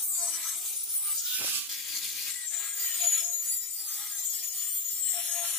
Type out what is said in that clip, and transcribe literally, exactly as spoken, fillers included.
(no speech)